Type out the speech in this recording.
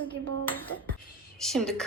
Gibi oldu. Şimdi.